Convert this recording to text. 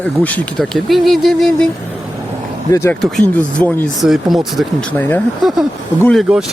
Głosiki takie. Ding, ding, ding, ding, ding. Wiecie, jak to Hindus dzwoni z pomocy technicznej, nie? Ogólnie gość.